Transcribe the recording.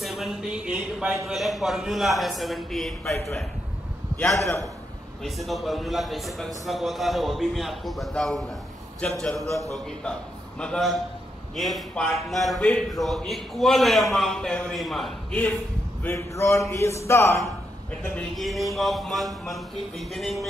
78 by 12 है, formula है 78 bye 12, याद रखो। वैसे तो फॉर्मूला कैसे कंस्ट्रक्ट होता है वो भी मैं आपको बताऊंगा जब जरूरत होगी तब। मगर if partner withdraw equal amount every month, if withdrawal is done at the beginning of month, month की बिगिनिंग में।